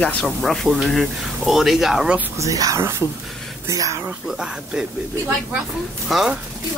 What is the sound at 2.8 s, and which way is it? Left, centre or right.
Speech, right.